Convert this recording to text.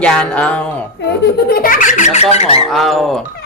ยานเอา แล้วก็ห่อเอา